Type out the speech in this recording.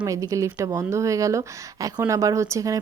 এদিকে লিফটটা বন্ধ হয়ে গেল। এখন আবার হচ্ছে এখানে।